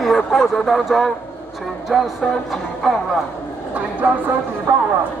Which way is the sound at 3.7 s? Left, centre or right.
Right.